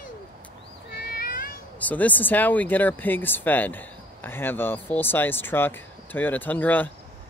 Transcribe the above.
So this is how we get our pigs fed. I have a full-size truck, Toyota Tundra.